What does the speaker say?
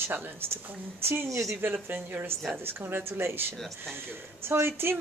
Challenge to continue developing your studies. Congratulations. Yes, thank you. So 18